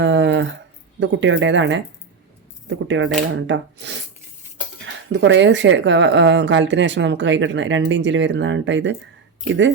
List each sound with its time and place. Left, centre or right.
0.0 s a sound: right
0.9 s speech: right
5.1 s speech: right